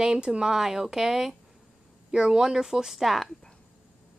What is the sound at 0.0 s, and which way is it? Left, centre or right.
Speech, centre.